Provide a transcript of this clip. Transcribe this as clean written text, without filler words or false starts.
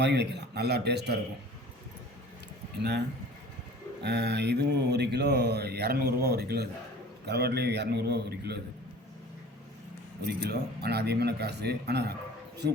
மாதிரி வைக்கலாம், நல்லா டேஸ்ட்டாக இருக்கும். என்ன இதுவும் ஒரு கிலோ 200 ரூபா ஒரு கிலோ. இது கருவாட்டிலையும் 200 ரூபா ஒரு கிலோ. இது ஒரு கிலோ. ஆனால் அதிகமான காசு. ஆனால்.